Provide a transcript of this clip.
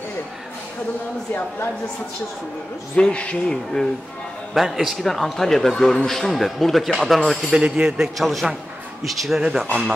Evet. Kadınlarımız yaptılar. Bize satışa sunuyoruz. Ve ben eskiden Antalya'da görmüştüm de buradaki Adana'daki belediyede çalışan işçilere de anlattım.